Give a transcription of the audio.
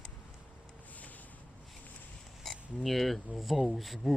Niech wąs.